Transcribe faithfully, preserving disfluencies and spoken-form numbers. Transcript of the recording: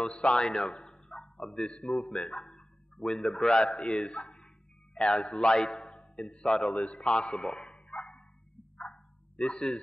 Sign of, of this movement when the breath is as light and subtle as possible. This is